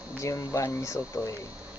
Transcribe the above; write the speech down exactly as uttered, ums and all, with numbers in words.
順番に外へ行。